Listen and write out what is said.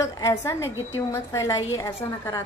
ऐसा नेगेटिव मत फैलाइए, ऐसा नकारात्मक।